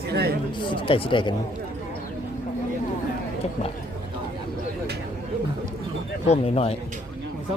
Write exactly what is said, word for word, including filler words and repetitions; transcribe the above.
ใกล้สิได้กัน จักบาท โคมหน่อยๆ